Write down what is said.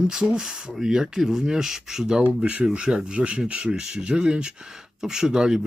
Niemców, jak i również przydałoby się już jak wrzesień 39, to przydaliby